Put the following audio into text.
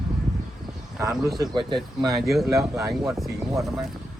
ถามรู้สึกว่าจะมาเยอะแล้วหลายงวดสี่งวดแล้วมั้ง